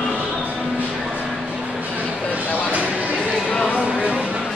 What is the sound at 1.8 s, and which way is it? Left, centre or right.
Music, right.